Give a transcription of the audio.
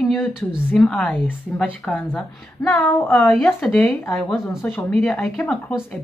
You to ZimEye, Simba Chikanza. Now, yesterday I was on social media. I came across a